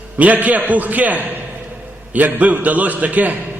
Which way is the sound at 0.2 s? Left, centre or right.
Right.